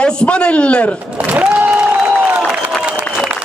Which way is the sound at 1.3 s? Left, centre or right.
Right.